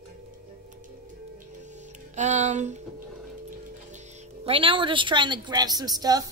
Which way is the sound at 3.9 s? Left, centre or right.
Centre.